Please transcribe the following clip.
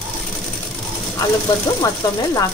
ಅಲ್ಲಿಗೆ ಬಂದು ಮತ್ತೊಮ್ಮೆ ಲಾಕ್.